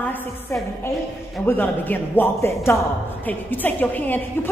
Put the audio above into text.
5, 6, 7, 8, and we're gonna begin to walk that dog. Okay, you take your hand, you put